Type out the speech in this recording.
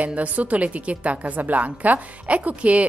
Sotto l'etichetta Casablanca, ecco che